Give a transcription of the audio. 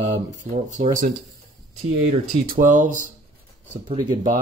Fluorescent T8 or T12s. It's a pretty good buy.